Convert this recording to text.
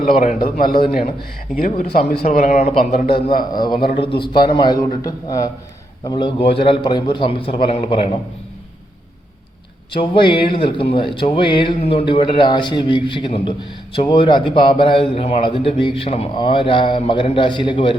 പറയേണ്ടത്, നല്ലത് തന്നെയാണ്. എങ്കിലും ഒരു സമ്മിശ്ര ഫലങ്ങളാണ്. 12 ഒരു ദുസ്ഥാനമായതുകൊണ്ടിട്ട് നമ്മൾ ഗോചരാൽ പറയുമ്പോൾ ഒരു സമ്മിശ്ര ഫലങ്ങൾ പറയണം. ചൊവ്വ 7-ൽ നിൽക്കുന്നത്, ചൊവ്വ 7-ൽ നിന്നുകൊണ്ട് ഇവരുടെ രാശിയെ വീക്ഷിക്കുന്നുണ്ട്. ചൊവ്വ ഒരു അതിപാപനായ ഗ്രഹമാണ്. അതിന്റെ വീക്ഷണം ആ മകരൻ രാശിയിലേക്ക്.